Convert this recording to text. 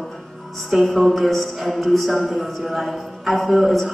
Stay focused and do something with your life. I feel it's